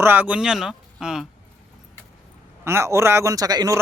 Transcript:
Uragon yan, no? Mga Uragon saka.